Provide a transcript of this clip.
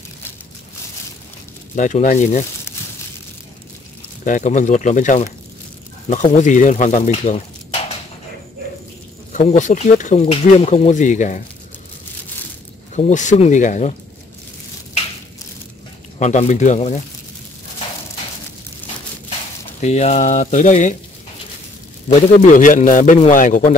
Đây chúng ta nhìn nhé. Cái có phần ruột nó bên trong này. Nó không có gì nên hoàn toàn bình thường. Không có xuất huyết, không có viêm, không có gì cả. Không có sưng gì cả nhá. Hoàn toàn bình thường các bạn nhé. Thì tới đây ấy, với những cái biểu hiện bên ngoài của con.